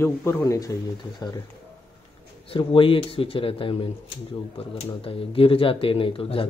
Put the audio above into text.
ये ऊपर होने चाहिए थे सारे, सिर्फ वही एक स्विच रहता है मेन जो ऊपर करना होता है, गिर जाते नहीं तो।